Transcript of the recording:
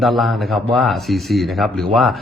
ด้านล่างนะครับว่า CC นะครับหรือว่า